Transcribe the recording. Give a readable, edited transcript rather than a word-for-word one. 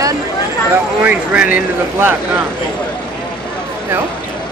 The orange ran into the black, huh? No.